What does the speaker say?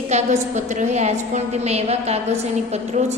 કાગજ પત્ર હે. આજ પણ તેમાં એવા કાગજ અને પત્રો.